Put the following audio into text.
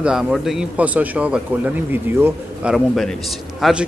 در مورد این پاساژ ها و کلا این ویدیو برامون بنویسید. هر جا.